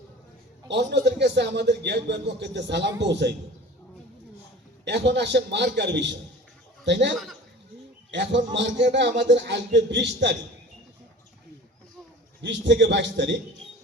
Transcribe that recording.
অন্যদের কাছে আমাদের গ্যাস ভাইয়ের পক্ষে সালাম পৌঁছাইব। এখন আসেন মার্কার বিষয়, তাই না? এখন মার্কাটা আমাদের আসবে 20 তারিখ, 20 থেকে 22 তারিখ।